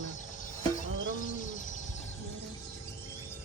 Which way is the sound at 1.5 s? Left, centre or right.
Left.